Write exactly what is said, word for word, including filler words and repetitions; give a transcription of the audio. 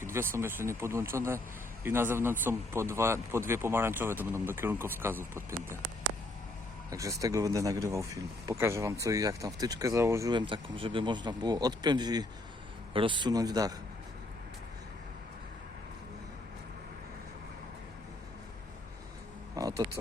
Dwie są jeszcze niepodłączone i na zewnątrz są po, dwa, po dwie pomarańczowe, to będą do kierunkowskazów podpięte. Także z tego będę nagrywał film. Pokażę wam co i jak tam wtyczkę założyłem taką, żeby można było odpiąć i rozsunąć dach. No to co.